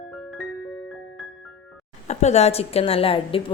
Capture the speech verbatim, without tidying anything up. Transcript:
അപ്പോൾ ഇതാ ചിക്കൻ നല്ല അടിപൊളി.